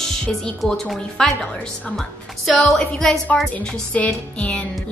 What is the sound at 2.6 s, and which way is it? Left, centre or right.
Speech, centre.